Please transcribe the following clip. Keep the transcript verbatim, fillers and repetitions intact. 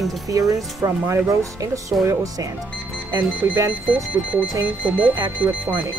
Interference from minerals in the soil or sand, and prevent false reporting for more accurate findings.